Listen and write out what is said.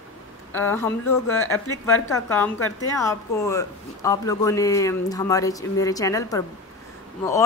हम लोग applique work का काम करते हैं। आप लोगों ने मेरे चैनल पर और।